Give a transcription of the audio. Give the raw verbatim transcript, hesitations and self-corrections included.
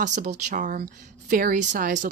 Possible charm, fairy-sized.